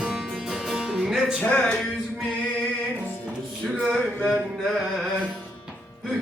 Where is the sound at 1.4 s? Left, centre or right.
Centre.